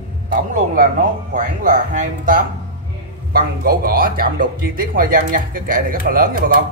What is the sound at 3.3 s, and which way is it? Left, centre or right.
Speech, right.